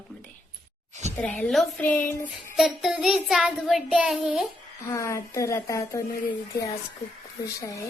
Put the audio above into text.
मध्ये. तर hello friends. तर तुझीच आज बर्थडे आहे. हा, तर आता तनु दीदी आज खूप खुश आहे.